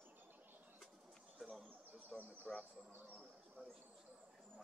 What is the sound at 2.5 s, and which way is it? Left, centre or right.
Speech, centre.